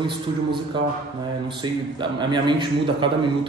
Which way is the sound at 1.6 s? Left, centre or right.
Centre.